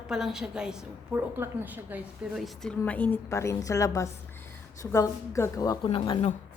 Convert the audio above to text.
Pa lang siya, guys. 4 o'clock na siya, guys. Pero still mainit pa rin sa labas. So gagawa ko ng ano.